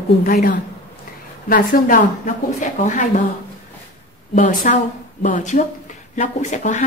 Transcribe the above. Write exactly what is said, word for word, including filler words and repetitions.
Cùng vai đòn. Và xương đòn nó cũng sẽ có hai bờ, bờ sau, bờ trước, nó cũng sẽ có hai.